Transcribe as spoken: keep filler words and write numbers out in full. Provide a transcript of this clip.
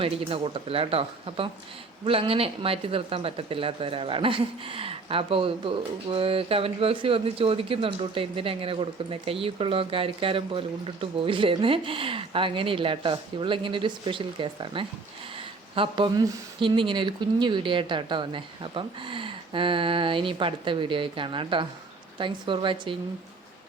മേടിക്കുന്ന കൂട്ടത്തിലാണ് കേട്ടോ. അപ്പം ഇവളങ്ങനെ മാറ്റി നിർത്താൻ പറ്റത്തില്ലാത്ത ഒരാളാണ്. അപ്പോൾ കമൻറ്റ് ബോക്സിൽ വന്ന് ചോദിക്കുന്നുണ്ട് കേട്ടോ, എന്തിനാ അങ്ങനെ കൊടുക്കുന്നത്, കയ്യൊക്കെ കാര്യക്കാരൻ പോലെ കൊണ്ടിട്ട് പോയില്ലേന്ന്. അങ്ങനെയില്ല കേട്ടോ, ഇവളിങ്ങനെ ഒരു സ്പെഷ്യൽ കേസാണ്. അപ്പം ഇന്നിങ്ങനെ ഒരു കുഞ്ഞു വീഡിയോ ആയിട്ടാണ് കേട്ടോ വന്നേ. അപ്പം ഇനിയിപ്പോൾ അടുത്ത വീഡിയോയിൽ കാണാം കേട്ടോ. Thanks for watching.